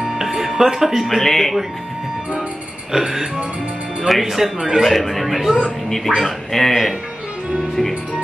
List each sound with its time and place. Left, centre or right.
0.2 s music: centre
0.7 s speech: centre
1.0 s speech: centre
2.9 s music: right
4.0 s speech: centre
4.8 s a man's voice: centre
5.9 s speech: centre